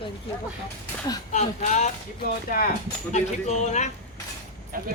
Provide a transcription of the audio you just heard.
อ้าวครับ คลิปโลจ้า คลิปโลนะ